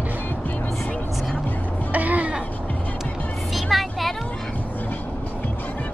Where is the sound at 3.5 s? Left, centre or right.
Centre.